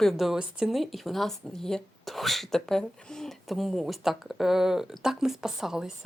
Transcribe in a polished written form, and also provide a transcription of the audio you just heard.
до стіни, і в нас є душ тепер. Тому ось так, так ми спасалися.